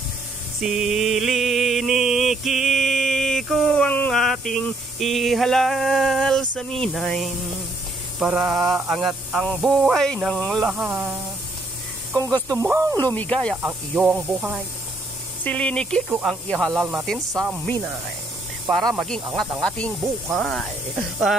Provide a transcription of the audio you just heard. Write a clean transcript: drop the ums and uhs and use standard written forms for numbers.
Si Leni Kiko ang ating ihalal sa Minay para angat ang buhay ng lahat. Kung gusto mong lumigaya ang iyong buhay, si Leni Kiko ang ihalal natin sa Minay para maging angat ang ating buhay.